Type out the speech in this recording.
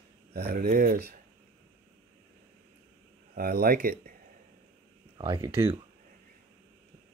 That it is. I like it. I like it too.